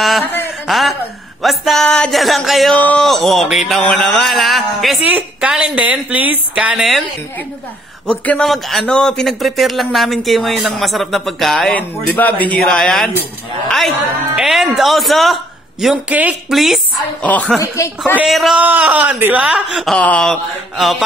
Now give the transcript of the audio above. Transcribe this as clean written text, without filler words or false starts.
Ha? Basta, dyan lang kayo. Oh, kita mo naman, ha? Kasi, kanin din, please. Kanin. Ano ba? Huwag ka na mag-ano, pinag-prepare lang namin kayo ngayon ng masarap na pagkain. Di ba, bihira yan? Ay, and also, yung cake, please. Oh, May cake pa? Meron, di ba? Oh,